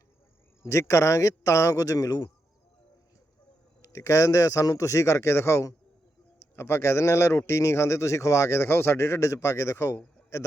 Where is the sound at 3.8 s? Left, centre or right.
Left.